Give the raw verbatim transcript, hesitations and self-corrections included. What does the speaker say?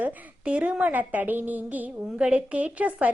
திருமண தடை நீங்கி உங்களுக்கேற்ற.